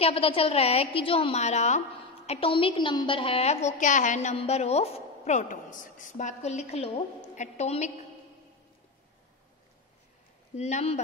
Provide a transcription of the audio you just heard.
क्या पता चल रहा है कि जो हमारा एटॉमिक नंबर है वो क्या है, number of protons. इस बात को लिख लो, एटॉमिक नंबर।